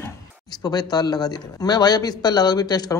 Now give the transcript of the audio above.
इस पर भाई तार लगा देते हैं। मैं भाई अभी इस पर लगा भी टेस्ट करूँ।